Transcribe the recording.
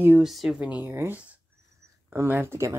Few souvenirs. I'm gonna have to get my